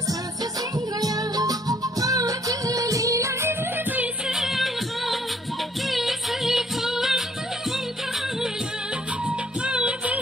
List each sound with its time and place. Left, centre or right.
0.7 s music: right
4.3 s music: centre
9.2 s music: centre